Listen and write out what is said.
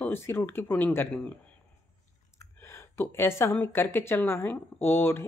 तो इसकी रूट की प्रूनिंग करनी है। तो ऐसा हमें करके चलना है। और